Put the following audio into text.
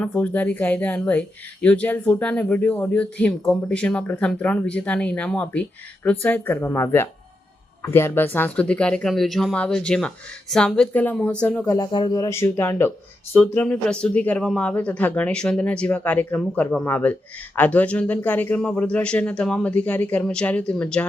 ફોજદારી કાયદા અન્વયે યોજાયેલ ફોટા અને video audio theme કોમ્પિટિશનમાં પ્રથમ ત્રણ વિજેતાને ઇનામો આપી પ્રોત્સાહિત કરવામાં આવ્યા. ત્યારબાદ સાંસ્કૃતિક કાર્યક્રમ યોજવામાં આવેલ, જેમાં સામવેદ કલા મહોત્સવનો કલાકારો દ્વારા શિવતાંડવ સ્તોત્રમની પ્રસ્તુતિ કરવામાં આવેલ તથા ગણેશ વંદના જેવા કાર્યક્રમો કરવામાં આવેલ. આ ધ્વજવંદન કાર્યક્રમમાં વડોદરા શહેરના તમામ અધિકારી, કર્મચારીઓ તેમજ